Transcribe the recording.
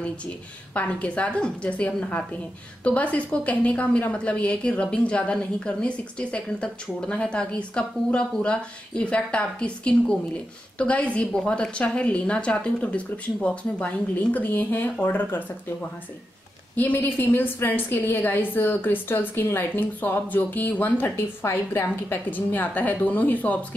चाहिए पानी के साथ, जैसे हम नहाते हैं। तो बस इसको कहने का मेरा मतलब ये है कि रबिंग ज्यादा नहीं करनी, 60 सेकंड तक छोड़ना है ताकि इसका पूरा पूरा इफेक्ट आपकी स्किन को मिले। तो गाइज ये बहुत अच्छा है, लेना चाहते हो तो डिस्क्रिप्शन बॉक्स में बाइंग लिंक दिए हैं, ऑर्डर कर सकते हो वहां से। ये मेरी फीमेल्स फ्रेंड्स के लिए guys crystal skin lightening soap, जो कि 135 ग्राम की पैकेजिंग में आता है। दोनों ही सॉप्स की।